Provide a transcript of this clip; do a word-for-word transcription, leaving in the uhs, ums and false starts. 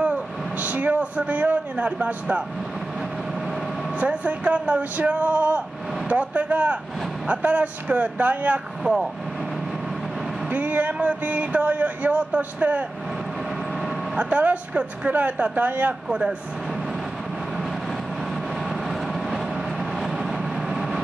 使用するようになりました。潜水艦の後ろの土手が新しく弾薬庫ビーエムディー用として新しく作られた弾薬庫です。